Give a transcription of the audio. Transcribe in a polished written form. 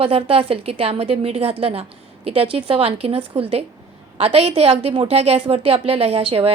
पदार्थ असेल की त्यामध्ये मीठ घातलं ना की त्याची चव आणखीनच खुलते. आता इथे अगदी मोठ्या गॅसवरती आपल्याला ह्या शेवया.